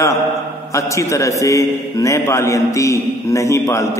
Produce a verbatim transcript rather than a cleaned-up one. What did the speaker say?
अच्छी तरह से न पालयन्ति, नहीं पालते।